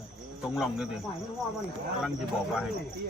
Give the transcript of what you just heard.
ตรงร่องนี่ดิ กำลังจะบอกว่าให้